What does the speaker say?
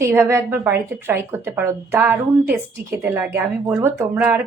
এইভাবে একবার বাড়িতে ট্রাই করতে পারো, দারুণ টেস্টি খেতে লাগে। আমি বলবো তোমরা আর।